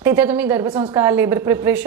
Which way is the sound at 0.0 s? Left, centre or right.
Centre.